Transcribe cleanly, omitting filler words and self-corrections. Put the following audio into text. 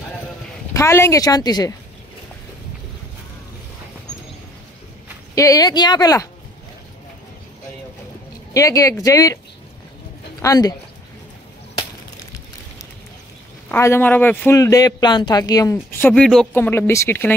खा लेंगे शांति से। ये एक यहाँ पे ला, एक एक जयवीर आन दे। आज हमारा भाई full day plan था कि हम सभी डॉग को मतलब बिस्किट खिलाएंगे।